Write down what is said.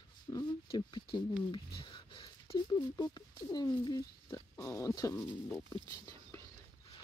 Oh, t'es un petit Nimbus. T'es un beau petit Nimbus. Oh, t'es un beau petit Nimbus.